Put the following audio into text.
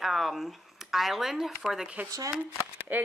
island for the kitchen.